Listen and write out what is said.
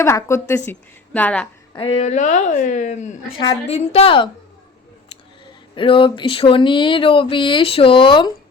ভাগ করতেছি, দাঁড়া। এই হলো 7 দিন তো, রবি, শনি, রবি, সোম।